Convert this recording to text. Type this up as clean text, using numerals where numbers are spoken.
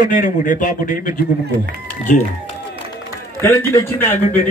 Nene mum e bamum ne yimɓe junngo mum ngo. Kala jiɗɗo jinnaɓe mum ɓe.